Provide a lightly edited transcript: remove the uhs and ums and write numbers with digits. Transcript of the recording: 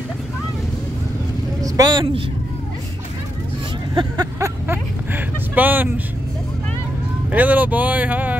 Sponge! Sponge! Hey, little boy, hi!